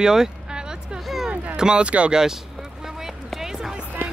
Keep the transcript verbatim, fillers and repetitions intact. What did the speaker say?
All right, let's go. Come on, guys. Come on, let's go, guys. We're, we're waiting. Jay's only staying.